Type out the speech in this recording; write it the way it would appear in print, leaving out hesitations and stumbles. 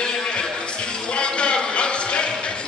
Welcome on stage.